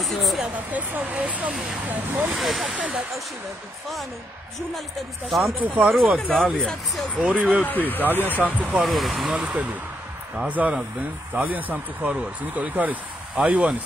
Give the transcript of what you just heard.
პოზიცია გაქვთ ეს რომ მომხრეებთან დაკავშირებით, ხო? ანუ ჟურნალისტების დაშავებასთან სამწუხაროა ძალიან. ორივე ვთქვი, ძალიან სამწუხაროა, რომ ჟურნალისტები დაზარალდნენ, ძალიან სამწუხარო არის, იმიტომ რომ იქ არის აივანი.